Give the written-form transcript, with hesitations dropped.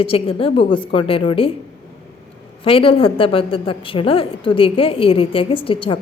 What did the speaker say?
ಸ್ಟಿಚಿಂಗನ್ನು ಮುಗಿಸ್ಕೊಂಡೆ ನೋಡಿ. ಫೈನಲ್ ಹಂತ ಬಂದ ತಕ್ಷಣ ತುದಿಗೆ ಈ ರೀತಿಯಾಗಿ ಸ್ಟಿಚ್.